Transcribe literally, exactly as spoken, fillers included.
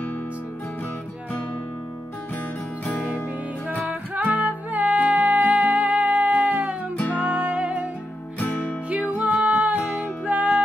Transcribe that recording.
To move you down. 'Cause baby, you're a vampire. You want blood.